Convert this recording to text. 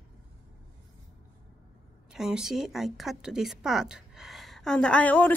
Can you see? I cut this part. And I also